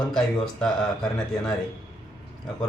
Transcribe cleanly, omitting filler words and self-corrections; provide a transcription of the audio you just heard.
पण काही व्यवस्था करण्यात येणार आहे.